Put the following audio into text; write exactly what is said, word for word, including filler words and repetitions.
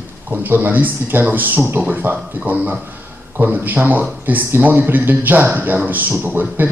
Con giornalisti che hanno vissuto quei fatti, con, con diciamo, testimoni privilegiati che hanno vissuto quel periodo.